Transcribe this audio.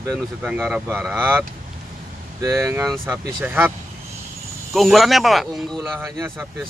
Nusa Tenggara Barat dengan sapi sehat. Keunggulannya apa, Pak? Keunggulannya sapi.